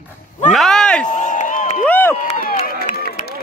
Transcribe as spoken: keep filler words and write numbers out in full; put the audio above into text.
Nice! Woo!